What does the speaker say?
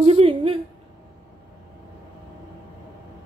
여기도 있네.